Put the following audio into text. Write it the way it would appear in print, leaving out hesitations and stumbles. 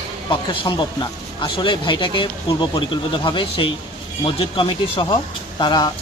পক্ষে সম্ভব না। আসলে ভাইটাকে পূর্ব পরিকল্পিতভাবে সেই মসজিদ কমিটি সহ তারা।